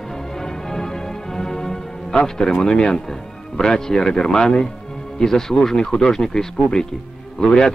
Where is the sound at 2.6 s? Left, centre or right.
Centre.